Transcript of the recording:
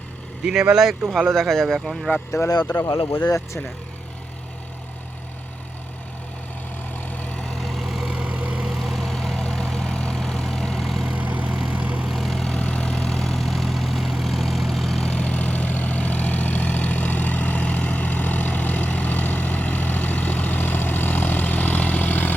দিনের বেলায় একটু ভালো দেখা যাবে, এখন রাত্রেবেলায় অতটা ভালো বোঝা যাচ্ছে না।